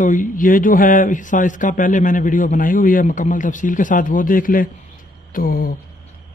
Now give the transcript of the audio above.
तो ये जो है हिस्सा, इसका पहले मैंने वीडियो बनाई हुई है मुकम्मल तफसील के साथ, वो देख ले। तो।